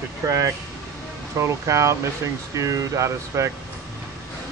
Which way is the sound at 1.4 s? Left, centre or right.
Right.